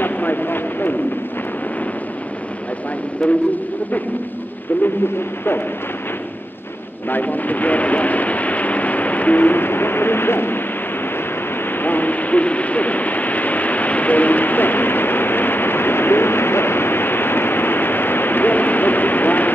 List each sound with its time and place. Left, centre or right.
0.0 s a sound: left
3.2 s speech: centre
7.1 s speech: left
11.8 s vehicle: left